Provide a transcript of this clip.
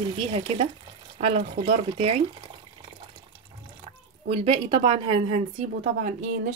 بيها كده على الخضار بتاعي، والباقي طبعا هنسيبه طبعا إيه.